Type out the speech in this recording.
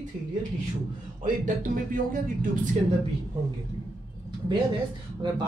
Epithelial tissue, और ये duct में भी होंगे और ये ट्यूब्स के अंदर भी होंगे। वेयरएज अगर